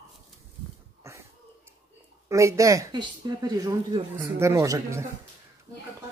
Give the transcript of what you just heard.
Не йде. Я сейчас тебя порежу, он твердый. Да ножик, блин.